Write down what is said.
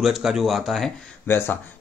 का जो आता है वैसा।